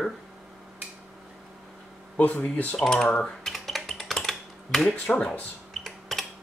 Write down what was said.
Both of these are Unix terminals.